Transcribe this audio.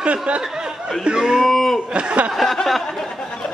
Ayo.